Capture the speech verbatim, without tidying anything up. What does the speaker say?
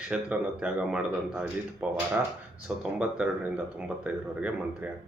ಕ್ಷೇತ್ರನ ತ್ಯಾಗ ಮಾಡಿದಂಥ ಅಜಿತ್ ಪವಾರ ಸೊ ತೊಂಬತ್ತೆರಡರಿಂದ ತೊಂಬತ್ತೈದರವರೆಗೆ ಮಂತ್ರಿ ಆಗ್ತಾರೆ.